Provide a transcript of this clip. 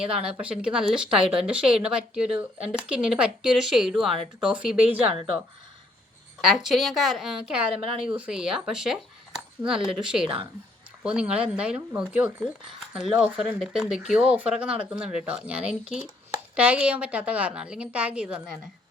പക്ഷെ എനിക്ക് നല്ല ഇഷ്ടമായിട്ടോ. എന്റെ ഷെയ്ഡിന് പറ്റിയൊരു, എന്റെ സ്കിന്നിന് പറ്റിയൊരു ഷെയ്ഡും ആണ് കേട്ടോ. ടോഫി ബേജ് ആണ് കേട്ടോ. ആക്ച്വലി ഞാൻ കാരമലാണ് യൂസ് ചെയ്യുക, പക്ഷേ ഇത് നല്ലൊരു ഷെയ്ഡാണ്. അപ്പോൾ നിങ്ങൾ എന്തായാലും നോക്കി നോക്ക്, നല്ല ഓഫറുണ്ട്. ഇപ്പോൾ എന്തൊക്കെയോ ഓഫറൊക്കെ നടക്കുന്നുണ്ട് കേട്ടോ. എനിക്ക് ടാഗ് ചെയ്യാൻ പറ്റാത്ത കാരണമാണ്, അല്ലെങ്കിൽ ടാഗ് ചെയ്ത് തന്നേനെ.